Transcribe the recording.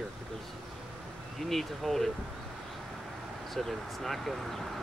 Because you need to hold it so that it's not going to.